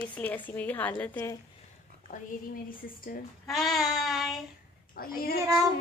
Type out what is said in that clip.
इसलिए ऐसी मेरी हालत है। और ये रही मेरी सिस्टर। हाय। और ये रहा।